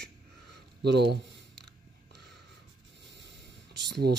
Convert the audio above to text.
Little, just a little.